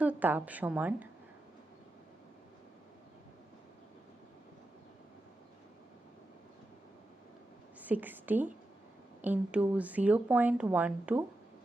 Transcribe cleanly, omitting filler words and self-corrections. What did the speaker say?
তাপ সমান 60 into 0.12।